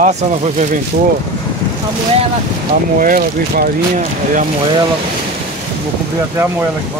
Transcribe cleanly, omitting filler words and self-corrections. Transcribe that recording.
Massa não foi ferventou. A moela. A moela tem farinha, aí a moela. Vou cobrir até a moela aqui.